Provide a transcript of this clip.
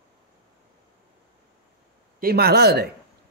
Tem mais lá, Dedé?